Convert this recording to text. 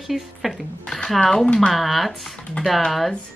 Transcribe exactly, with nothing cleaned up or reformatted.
Έχεις, φέρ' τη μου. How much does